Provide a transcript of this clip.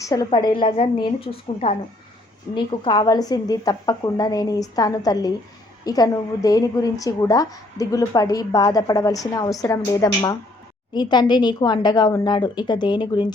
పడేలాగా నేను చూసుకుంటాను. నీకు కావలసింది తప్పకుండా నేను ఇస్తాను తల్లి. ఇక నువ్వు దేని గురించి కూడా దిగులు పడి బాధపడవలసిన అవసరం లేదమ్మా. నీ తండ్రి నీకు అండగా ఉన్నాడు. ఇక దేని గురించి.